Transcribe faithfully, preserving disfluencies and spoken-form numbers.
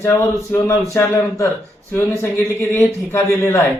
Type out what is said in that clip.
त्याच्यावर सीओना विचारल्यानंतर सीओने सांगितले की हे ठेका दिलेला आहे.